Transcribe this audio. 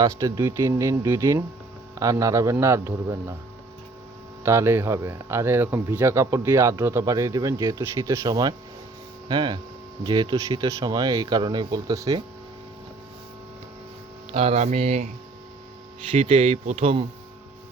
লাস্টে 2-3 দিন, 2 দিন আর নাড়াবেন না, আর ধরবেন না, তাহলেই হবে। আর এরকম ভিজা কাপড় দিয়ে আর্দ্রতা বাড়িয়ে দেবেন, যেহেতু শীতের সময়, হ্যাঁ যেহেতু শীতের সময় এই কারণেই বলতেছি। আর আমি শীতে এই প্রথম।